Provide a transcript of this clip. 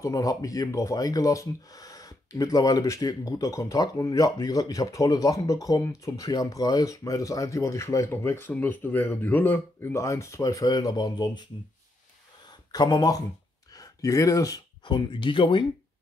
Sondern habe mich eben darauf eingelassen. Mittlerweile besteht ein guter Kontakt und ja, wie gesagt, ich habe tolle Sachen bekommen zum fairen Preis. Das Einzige, was ich vielleicht noch wechseln müsste, wäre die Hülle in ein, zwei Fällen, aber ansonsten kann man machen. Die Rede ist von Gigawing.